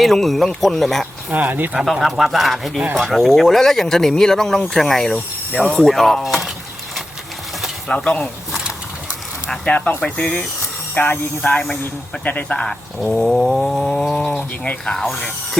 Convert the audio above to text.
นี่ลุงอึ่งต้องพ่นด้วยไหมฮะ นี่ เราต้องทำความสะอาดให้ดีก่อน โอ้แล้วอย่างสนิมนี่เราต้องยังไงลุง เดี๋ยว ต้องขูดออก เราต้อง อาจจะต้องไปซื้อกายิงทรายมายิงมันจะได้สะอาด โอ้ ยิงให้ขาวเลย